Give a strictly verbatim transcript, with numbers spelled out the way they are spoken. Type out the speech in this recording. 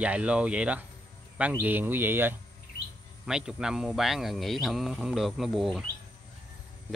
Vài lô vậy đó, bán ghiền quý vị ơi. Mấy chục năm mua bán rồi nghỉ không không được, nó buồn.